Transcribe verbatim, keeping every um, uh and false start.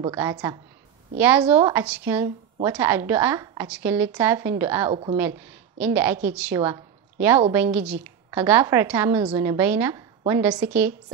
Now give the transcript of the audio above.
Buƙata. Ya zo a cikin wata addu'a a cikin littafin Du'a Kumail, inda ake cewa: Ya Ubangiji, ka gafarta min zunubaina wanda suke.